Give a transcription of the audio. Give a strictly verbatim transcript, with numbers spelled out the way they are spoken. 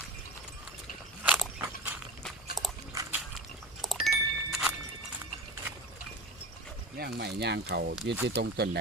ย่างใหม่ย่างเขาอยู่ที่ตรงต้นไหน